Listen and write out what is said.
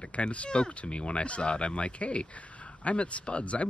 It kind of spoke to me when I saw it. I'm like, hey, I'm at Spudz.